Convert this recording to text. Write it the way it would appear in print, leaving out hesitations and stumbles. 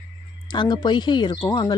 அங்கே பொய்கை இருக்கும். அங்கே.